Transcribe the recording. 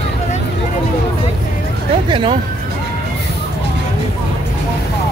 Creo que no.